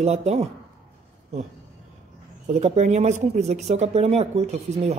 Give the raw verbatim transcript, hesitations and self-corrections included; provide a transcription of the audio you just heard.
Latão, ó. Ó. Fazer com a perninha mais comprida. Isso aqui saiu com a perna meio curta. Eu fiz meio